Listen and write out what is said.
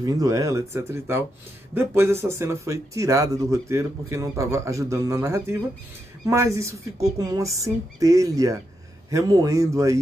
Ela, etc e tal. Depois essa cena foi tirada do roteiro porque não estava ajudando na narrativa, mas isso ficou como uma centelha remoendo aí.